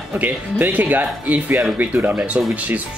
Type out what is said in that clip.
Okay, 20k guard if you have a grade 2 down there, so which is